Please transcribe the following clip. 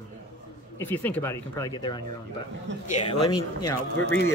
If you think about it, you can probably get there on your own. But Yeah, well, I mean, you know, really.